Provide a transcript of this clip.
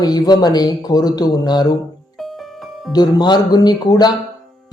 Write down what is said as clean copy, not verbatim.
ఇవ్వమని కోరుతూ ఉన్నారు. దుర్మార్గుణ్ణి కూడా.